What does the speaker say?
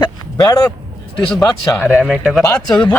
বেড়া তুই এসব বাদশা। আরে আমি একটা কথা বাদশা।